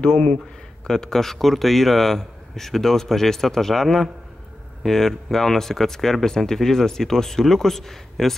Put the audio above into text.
Įdomų, kad kažkur tai yra iš vidaus pažeista ta žarna ir gaunasi, kad skverbiasi antifrizas į tuos siūliukus ir.